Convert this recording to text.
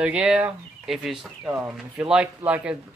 So yeah, if you like it.